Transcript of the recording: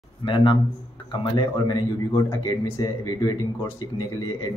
मेरा नाम कमल है और मैंने यूबीकोड अकेडमी से video editing course सीखने के लिए।